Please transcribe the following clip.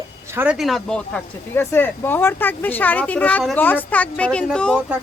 3.5 হাত বহর থাকছে, ঠিক আছে? বহর থাকবে 3.5 হাত, গজ থাকবে কিন্তু।